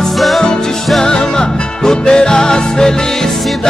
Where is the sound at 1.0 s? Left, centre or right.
Centre.